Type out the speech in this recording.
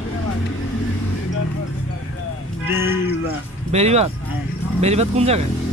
বেড়িবাঁধ। বেড়িবাঁধ কোন জায়গায়?